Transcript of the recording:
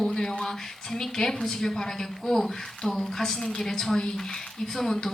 오늘 영화 재밌게 보시길 바라겠고 또 가시는 길에 저희 입소문도.